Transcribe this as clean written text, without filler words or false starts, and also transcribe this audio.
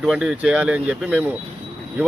ఇటువంటివి చేయాలి అని చెప్పి మేము.